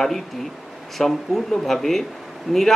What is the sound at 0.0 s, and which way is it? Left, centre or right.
Speech, centre.